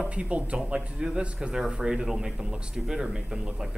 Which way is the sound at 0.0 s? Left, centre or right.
Right.